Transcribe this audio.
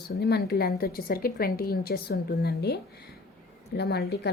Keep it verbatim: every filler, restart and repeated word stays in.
వస్తుంది. మనకి లెంత్ వచ్చేసరికి ట్వంటీ ఇంచెస్ ఉంటుందండి. ఇలా మల్టీ.